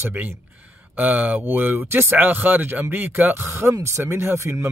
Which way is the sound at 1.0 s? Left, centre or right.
Right.